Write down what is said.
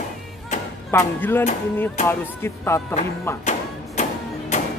Panggilan ini harus kita terima.